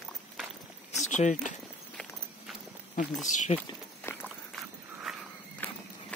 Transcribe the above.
Straight on the street.